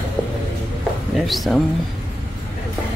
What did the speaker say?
There's some.